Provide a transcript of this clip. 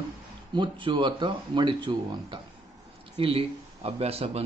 ಮುಚ್ಚು ಅಥವಾ ಮಡಿಚು ಅಂತ. ಇಲ್ಲಿ ಅಭ್ಯಾಸ ಬಂದು.